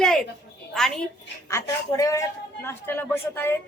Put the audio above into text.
आहेत आणि आता थोड्या वेळात नाश्त्याला बसत आहेत.